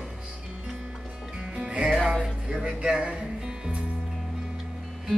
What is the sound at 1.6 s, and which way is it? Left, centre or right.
Music, right.